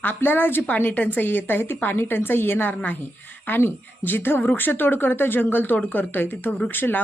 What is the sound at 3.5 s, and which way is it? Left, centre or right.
A woman's voice, left.